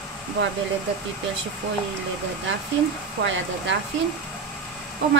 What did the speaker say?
Boabele de pipel și foile de dafin, foaia de dafin. O mai